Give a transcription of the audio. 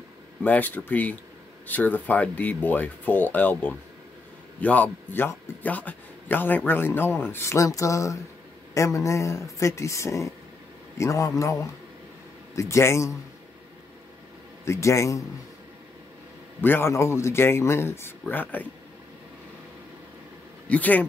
Master P, Certified D-Boy, full album. Y'all ain't really knowing. Slim Thug, Eminem, 50 Cent. You know I'm knowing. The Game. The Game. We all know who the Game is, right? You can't